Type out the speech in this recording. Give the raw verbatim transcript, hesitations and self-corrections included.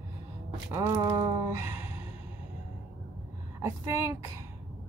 Uh, I think.